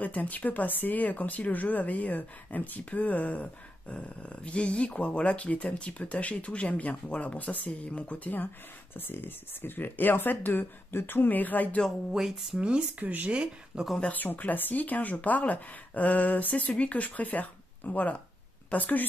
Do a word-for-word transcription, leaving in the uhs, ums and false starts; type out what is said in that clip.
Était un petit peu passé, comme si le jeu avait euh, un petit peu euh, euh, vieilli, quoi, voilà, qu'il était un petit peu taché et tout, j'aime bien. Voilà, bon, ça c'est mon côté, hein. Ça c'est ce que j'ai. Et en fait, de, de tous mes Rider Waite Smith que j'ai, donc en version classique, hein, je parle, euh, c'est celui que je préfère, voilà. Parce que